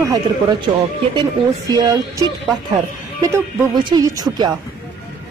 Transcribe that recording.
حیدرپورہ چوک، ییٚتٮ۪ن اوس یہِ چِٹۍ پتھر۔ مےٚ دوٚپ بہٕ وٕچھِ یہِ چھُ کیٛاہ۔